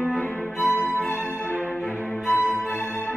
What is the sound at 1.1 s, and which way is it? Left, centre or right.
Music, left.